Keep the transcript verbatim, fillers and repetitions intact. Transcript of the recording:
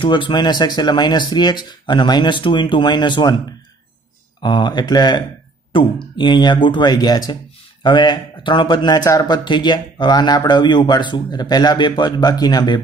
Two x minus x એટલે minus three x અને minus two into minus one એટલે two. એ અહીંયા ગોઠવાઈ ગયા છે. હવે ત્રણ પદના ચાર પદ થઈ ગયા. હવે આના આપણે અવયવ પાડશું, એટલે પહેલા બે પદ, બાકીના બે.